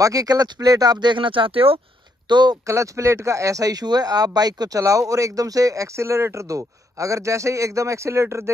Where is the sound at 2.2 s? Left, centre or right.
Right.